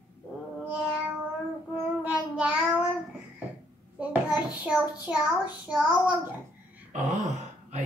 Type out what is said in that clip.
Ah.